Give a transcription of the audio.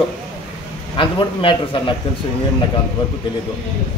అంతవరకు matter sir నాకు తెలుసు, ఇంకేం నాకు అంతవరకు తెలియదు.